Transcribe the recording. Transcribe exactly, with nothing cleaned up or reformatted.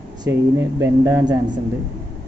ചെയിന് ബെൻഡാകാൻ chance ഉണ്ട്.